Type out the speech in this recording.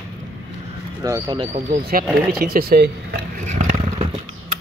Rồi con này con Zone set 49cc.